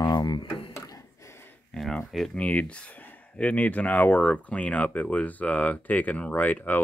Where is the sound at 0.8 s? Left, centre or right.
Left.